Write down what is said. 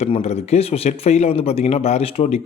பண்ணுறதுக்கு. So set 5ல வந்து பார்த்தீங்கன்னா பேரிஸ்டோ, டிக்.